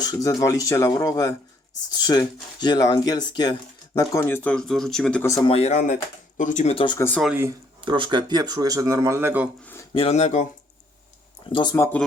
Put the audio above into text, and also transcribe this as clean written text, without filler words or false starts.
Ze dwa liście laurowe, z trzy ziela angielskie. Na koniec to już dorzucimy tylko sam majeranek. Dorzucimy troszkę soli, troszkę pieprzu jeszcze normalnego, mielonego. Do smaku.